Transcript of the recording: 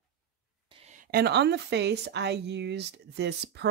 And on the face, I used this